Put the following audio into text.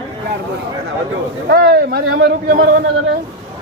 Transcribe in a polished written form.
એ મારી અમે રૂપિયા મારવાના તને.